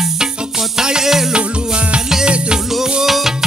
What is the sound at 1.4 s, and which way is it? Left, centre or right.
Music, right.